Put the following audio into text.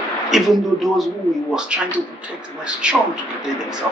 Even though those who he was trying to protect were strong to protect themselves.